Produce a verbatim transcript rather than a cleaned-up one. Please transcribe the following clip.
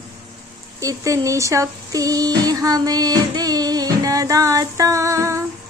इतनी शक्ति हमें देना दाता।